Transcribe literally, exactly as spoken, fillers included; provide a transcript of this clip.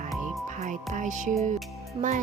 ภายใต้ชื่อ ไม่